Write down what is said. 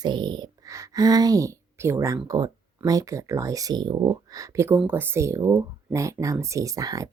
เสบ ให้ผิวหลังกดไม่เกิดรอยสิว พี่กุ้งกดสิว แนะนำสีสหาย